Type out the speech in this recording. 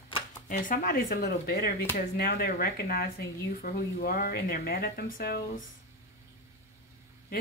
And somebody's a little bitter because now they're recognizing you for who you are and they're mad at themselves.